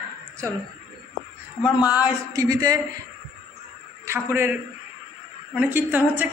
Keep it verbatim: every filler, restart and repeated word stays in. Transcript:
চলো, আমার মা টিভিতে ঠাকুরের মানে কীর্তন হচ্ছে।